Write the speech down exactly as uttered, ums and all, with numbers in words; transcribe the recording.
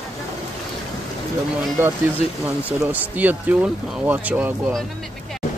Yeah, man, that is it, man. So just stay tuned and watch how I go on.